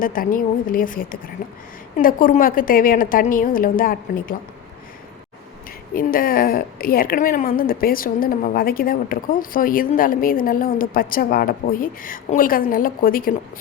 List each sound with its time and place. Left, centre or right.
0.0 s a woman's voice: left
5.9 s a woman's voice: left